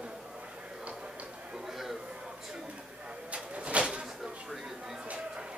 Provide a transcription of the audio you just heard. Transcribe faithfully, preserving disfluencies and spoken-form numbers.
Uh, but we have two teams that are pretty good defensive teams.